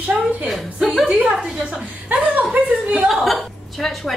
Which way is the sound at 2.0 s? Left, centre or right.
Right.